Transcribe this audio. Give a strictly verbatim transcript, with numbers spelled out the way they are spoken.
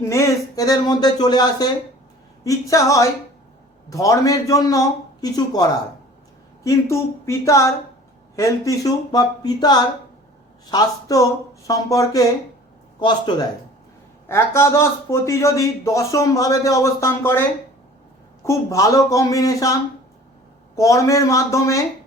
নেস এদের মধ্যে চলে আসে। ইচ্ছা হয় ধর্মের জন্য কিছু করার, কিন্তু পিতার হেলথ ইস্যু বা পিতার স্বাস্থ্য সম্পর্কে কষ্ট দেয়। একাদশ পতি যদি দশম ভাবেতে অবস্থান করে, খুব ভালো কম্বিনেশান, কর্মের মাধ্যমে।